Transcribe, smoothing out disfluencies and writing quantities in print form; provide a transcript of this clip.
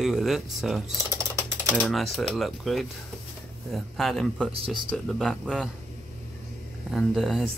Do with it, so it's made a nice little upgrade. The pad input's just at the back there, and here's